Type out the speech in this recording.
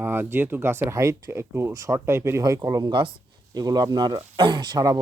যেহেতু গাছের হাইট একটু শর্ট টাইপেরই হয় কলম গাছ, এগুলো আপনার সারা।